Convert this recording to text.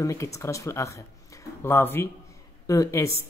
ما كيتقراش في الأخير. La vie، EST.